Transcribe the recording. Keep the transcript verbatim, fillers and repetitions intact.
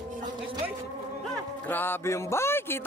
Grabe yung bike. Kita.